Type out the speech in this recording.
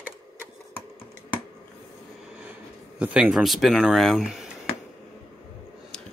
the thing from spinning around.